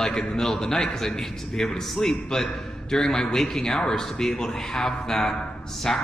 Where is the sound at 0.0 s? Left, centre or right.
Centre.